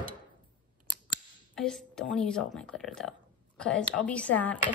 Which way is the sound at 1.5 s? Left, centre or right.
Centre.